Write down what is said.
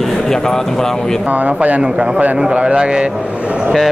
Y acabar la temporada muy bien. No, no fallan nunca, no fallan nunca. La verdad que